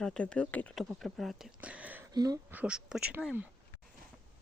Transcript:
Опілки, тут поприбирати. Ну що ж, починаємо.